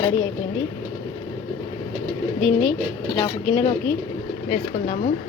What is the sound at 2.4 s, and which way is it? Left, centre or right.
Speech, centre.